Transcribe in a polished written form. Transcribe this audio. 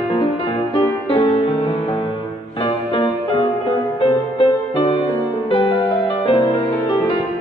(no speech)